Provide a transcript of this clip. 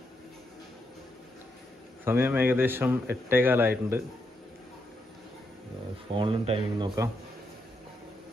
സമയം ഏകദേശം 8:15 ഫോണിലും ടൈമിംഗ് നോക്കാം.